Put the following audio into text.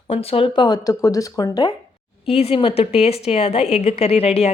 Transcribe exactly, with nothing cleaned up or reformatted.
ಒಂದು ಸ್ವಲ್ಪ ಹೊತ್ತು ಕುದಿಸ್ಕೊಂಡ್ರೆ ಈಸಿ ಮತ್ತು ಟೇಸ್ಟಿಯಾದ egg curry ready.